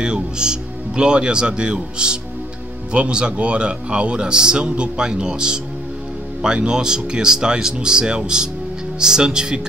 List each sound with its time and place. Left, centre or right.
0.0 s speech: centre